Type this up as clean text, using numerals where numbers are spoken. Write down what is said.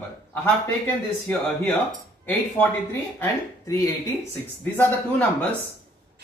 I have taken this here 843 and 386. These are the two numbers.